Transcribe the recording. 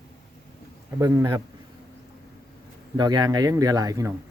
มาเบิ่งนะครับ ดอกยางก็ยังเหลือหลายพี่น้อง